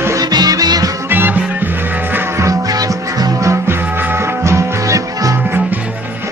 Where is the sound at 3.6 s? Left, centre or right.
Right.